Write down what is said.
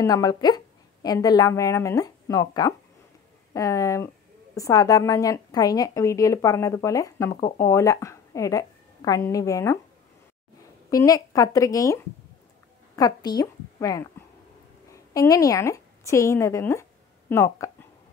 നമ്മൾക്ക് എന്തെല്ലാം വേണമെന്ന് നോക്കാം. സാധാരണ ഞാൻ കഴിഞ്ഞ വീഡിയോയിൽ പറഞ്ഞതുപോലെ നമുക്ക് ഓലയുടെ കണ്ണി വേണം, പിന്നെ കത്രികയും കത്തിയും വേണം. എങ്ങനെയാണ് ചെയ്യുന്നതെന്ന് നോക്കാം.